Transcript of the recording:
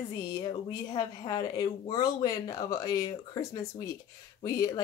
We have had a whirlwind of a Christmas week. We, like